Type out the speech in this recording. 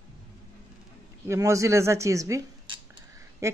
ये mozzarella cheese भी।